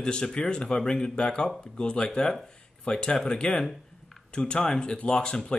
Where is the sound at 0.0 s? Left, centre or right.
Centre.